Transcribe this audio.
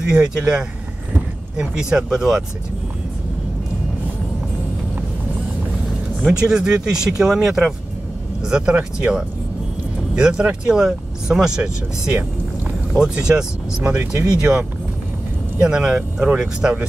Двигателя М50B20. Ну, через 2000 километров затарахтело. И затарахтело сумасшедше все. Вот сейчас смотрите видео. Я, наверное, ролик вставлю.